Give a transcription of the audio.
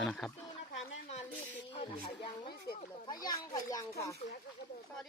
นะครับ สู้นะคะแม่มาลีนะคะยังไม่เสร็จเลยค่ะยังค่ะยังค่ะ สวัสดี